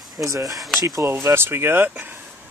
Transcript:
Here's a cheap little vest we got.